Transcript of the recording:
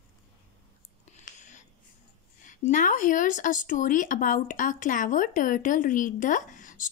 Now here's a story about a clever turtle. Read the